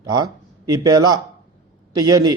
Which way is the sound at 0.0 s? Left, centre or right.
Centre.